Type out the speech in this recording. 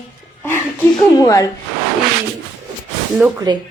কি কমু আর এই লোকরে।